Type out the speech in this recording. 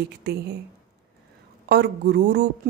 देखते हैं और गुरु रूप।